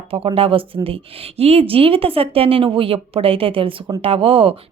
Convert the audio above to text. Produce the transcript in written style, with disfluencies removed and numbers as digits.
తప్పకుండా వస్తుంది. ఈ జీవిత సత్యాన్ని నువ్వు ఎప్పుడైతే తెలుసుకుంటావో.